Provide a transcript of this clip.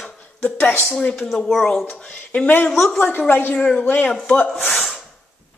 The best lamp in the world. It may look like a regular lamp, but.